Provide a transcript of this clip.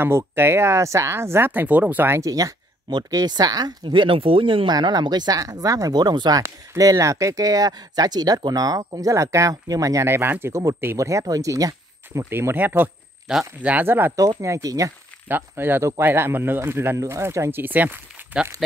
Một cái xã giáp thành phố Đồng Xoài anh chị nhé. Một cái xã huyện Đồng Phú nhưng mà nó là một cái xã giáp thành phố Đồng Xoài, nên là cái giá trị đất của nó cũng rất là cao. Nhưng mà nhà này bán chỉ có 1 tỷ một hecta thôi anh chị nhé. 1 tỷ một hecta thôi. Đó, giá rất là tốt nha anh chị nhé. Đó, bây giờ tôi quay lại một lần nữa cho anh chị xem. Đó, đây.